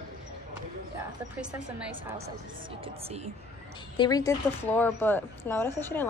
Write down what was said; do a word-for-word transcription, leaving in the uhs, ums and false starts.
Yeah, the priest has a nice house, as you could see. They redid the floor, but Laura said she didn't.